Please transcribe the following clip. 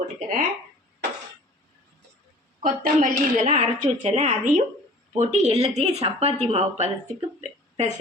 போட்டுக்கிறேன். கொத்தமல்லி இதெல்லாம் அரைச்சி வச்சேன்னா அதையும் போட்டு எல்லாத்தையும் சப்பாத்தி மாவு பதத்துக்கு.